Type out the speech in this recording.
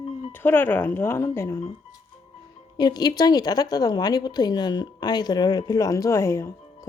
철화를 안 좋아하는데 나는. 이렇게 잎장이 따닥따닥 많이 붙어있는 아이들을 별로 안 좋아해요.